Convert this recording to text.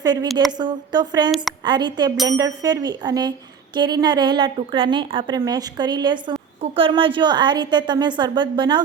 ફેરવી દેશું. તો ફ્રેન્ડ્સ, આ રીતે બ્લેન્ડર ફેરવી અને કેરીના રહેલા ટુકડાને આપણે મેશ કરી લેશું. કુકરમાં જો આ રીતે તમે શરબત બનાવશો.